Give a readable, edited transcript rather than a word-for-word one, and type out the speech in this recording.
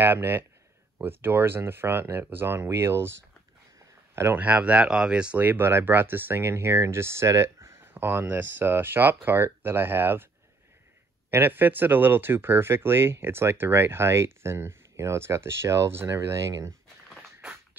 Cabinet with doors in the front, and it was on wheels. I don't have that obviously, but I brought this thing in here and just set it on this shop cart that I have, and it fits it a little too perfectly. It's like the right height, and you know, it's got the shelves and everything, and